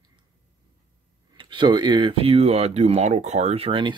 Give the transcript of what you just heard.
So if you do model cars or anything,